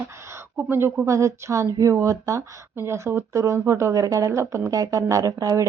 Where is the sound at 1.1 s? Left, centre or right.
Right.